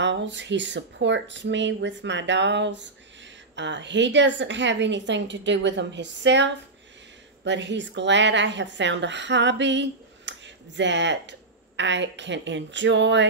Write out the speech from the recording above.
He supports me with my dolls. He doesn't have anything to do with them himself, but he's glad I have found a hobby that I can enjoy.